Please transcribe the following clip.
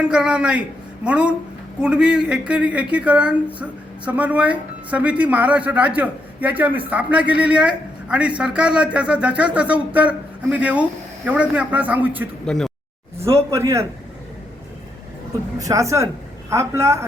करणार नाही. म्हणून कुणबी एकीकरण समन्वय समिती महाराष्ट्र राज्य याची आम्ही स्थापना केलेली आहे आणि सरकारला त्याचा जशाच तसं उत्तर आम्ही देऊ, एवढंच मी आपल्याला सांगू इच्छितो. धन्यवाद. जोपर्यंत शासन आपला.